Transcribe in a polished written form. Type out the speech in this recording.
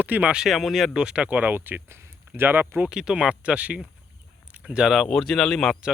প্রতি মাসে অ্যামোনিয়ার ডোজটা করা উচিত। যারা প্রকৃত মাছ চাষি, যারা অরিজিনালি মাছ চাষ।